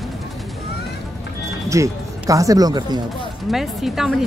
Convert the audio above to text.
जी, कहाँ से बिलोंग करती हैं आप? मैं सीतामढ़ी।